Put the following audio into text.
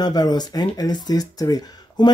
Virus NL63.